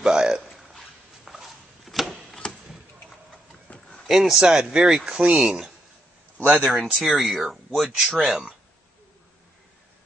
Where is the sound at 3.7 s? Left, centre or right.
Left.